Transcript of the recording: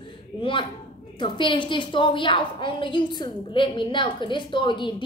Want to finish this story off on the YouTube? Let me know, because this story get deep.